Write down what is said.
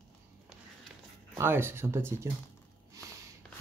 Ah ouais, c'est sympathique, hein.